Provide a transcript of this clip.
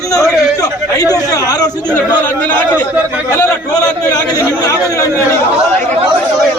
ಇಷ್ಟು 5 ವರ್ಷ 6 ವರ್ಷದಿಂದ ಟೋಲ್ ಆದ್ಮೇಲೆ ಆಗಿದೆ. ಅಲ್ಲ, ಟೋಲ್ ಆದ್ಮೇಲೆ ಆಗಿದೆ. ನಿಮ್ಗೆ ಆಗೋದಿಲ್ಲ ಅಂದ್ರೆ.